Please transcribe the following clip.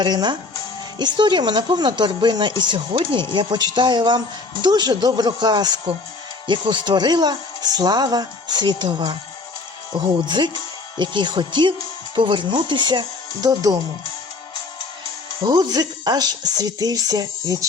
Марина. Історія мене повна торбина, і сьогодні я почитаю вам дуже добру казку, яку створила Слава Світова. Гудзик, який хотів повернутися додому. Гудзик аж світився від